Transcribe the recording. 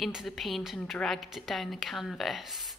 into the paint and dragged it down the canvas.